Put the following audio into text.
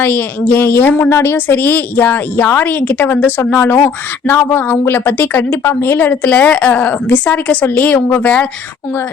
என் முன்னாடியும் சரி, யார் என்கிட்ட வந்து சொன்னாலும் நான் அவங்கள பற்றி கண்டிப்பாக மேலிடத்துல விசாரிக்க சொல்லி உங்கள்.